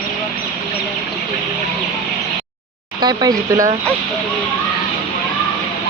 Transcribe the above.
काय पाहिजे तुला?